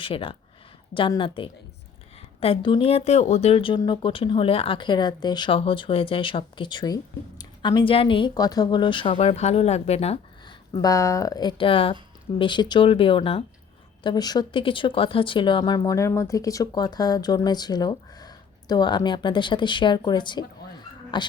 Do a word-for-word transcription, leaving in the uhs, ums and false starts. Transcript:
সেরা জান্নাতে। তাই দুনিয়াতে ওদের জন্য কঠিন হলে আখেরাতে সহজ হয়ে যায় সব কিছুই। আমি জানি কথাগুলো সবার ভালো লাগবে না বা এটা বেশি চলবেও না, তবে সত্যি কিছু কথা ছিল, আমার মনের মধ্যে কিছু কথা জন্মেছিল, তো আমি আপনাদের সাথে শেয়ার করেছি। আশা।